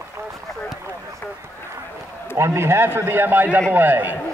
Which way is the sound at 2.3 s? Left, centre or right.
Right.